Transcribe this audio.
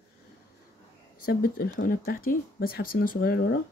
ثبت الحقنة بتاعتي، بسحب سنة صغيرة لورا.